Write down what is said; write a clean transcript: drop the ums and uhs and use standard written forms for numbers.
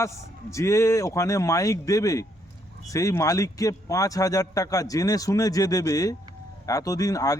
যে ওখানে মাইক দেবে সেই মালিককে 5000 টাকা জেনে শুনে যে দেবে, এতদিন আগে।